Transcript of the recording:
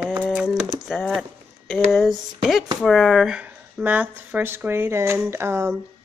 And that is it for our math first grade and